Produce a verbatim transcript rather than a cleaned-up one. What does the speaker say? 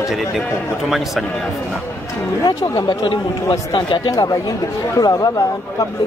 Tereddeko gwe tomanyi ssanyu lyafuna. Lwaki ogamba toli muntu wa stunt, ate nga abayimbi tulaba ba public?